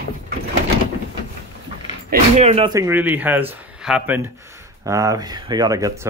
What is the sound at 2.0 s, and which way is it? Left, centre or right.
Speech, right.